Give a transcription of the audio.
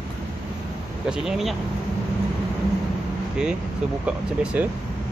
Kat sini minyak. Okey, so buka macam biasa.